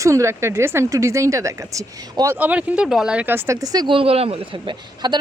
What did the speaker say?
সুন্দর একটা ড্রেস, আমি একটু ডিজাইনটা দেখাচ্ছি। অল ওভার কিন্তু ডলারের কাজ থাকতেছে, গোল গলার মধ্যে থাকবে। হাতার।